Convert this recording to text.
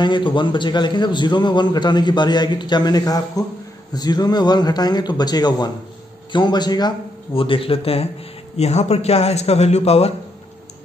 तो 1 बचेगा, लेकिन जब 0 में 1 घटाने की बारी आएगी तो क्या मैंने कहा आपको, 0 में 1 घटाएंगे तो बचेगा 1। क्यों बचेगा वो देख लेते हैं। यहाँ पर क्या है इसका वैल्यू पावर?